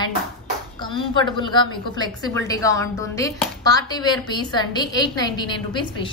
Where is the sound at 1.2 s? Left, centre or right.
Centre.